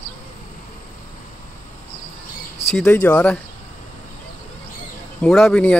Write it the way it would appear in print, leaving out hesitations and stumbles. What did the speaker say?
सीधा ही जा रहा है, मुड़ा भी नहीं है।